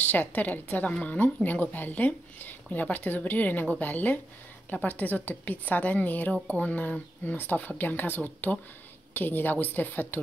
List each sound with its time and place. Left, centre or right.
0.0 s a woman's voice: left